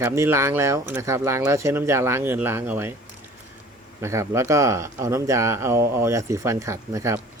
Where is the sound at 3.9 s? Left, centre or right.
Centre.